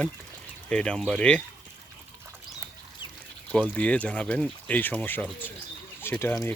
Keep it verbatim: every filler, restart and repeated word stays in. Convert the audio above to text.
এই নাম্বারে কল দিয়ে জানাবেন এই সমস্যা হচ্ছে, সেটা আমি।